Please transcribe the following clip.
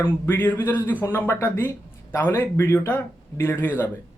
ভিডিওর ভিতরে যদি ফোন নাম্বারটা দিই তাহলে ভিডিওটা ডিলিট হয়ে যাবে।